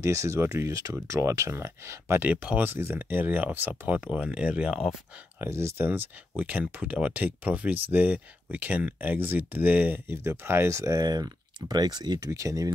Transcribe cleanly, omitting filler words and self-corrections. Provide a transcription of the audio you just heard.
This is what we use to draw a trend line. But a pause is an area of support or an area of resistance. We can put our take profits there. We can exit there. If the price breaks it, we can even